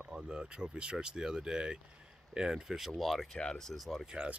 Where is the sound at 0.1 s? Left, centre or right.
Centre.